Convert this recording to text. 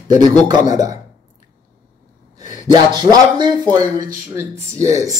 Then they go Canada. They are traveling for a retreat, yes.